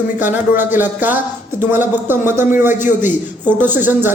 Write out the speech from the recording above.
तुम्ही कानाडोळा केलात का? तर तुम्हाला फक्त मतं मिळवायची होती. फोटो सेशन झाले.